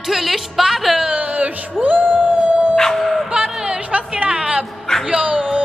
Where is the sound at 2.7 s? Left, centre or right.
Centre.